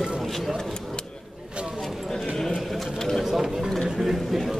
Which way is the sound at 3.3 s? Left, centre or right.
Centre.